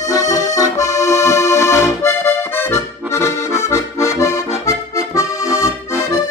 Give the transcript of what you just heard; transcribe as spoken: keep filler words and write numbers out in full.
(no speech)